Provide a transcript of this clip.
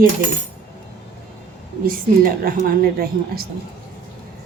দেই। বিসমিল্লাহির রহমানির রহিম। আসলাম।